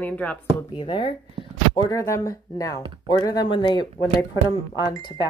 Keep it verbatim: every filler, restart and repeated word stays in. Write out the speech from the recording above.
Drops will be there. Order them now. Order them when they when they put them on to back.